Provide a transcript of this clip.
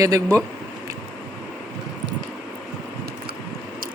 দেখবো।